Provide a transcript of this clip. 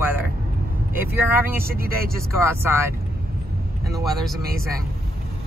Weather. If you're having a shitty day, just go outside. And the weather's amazing.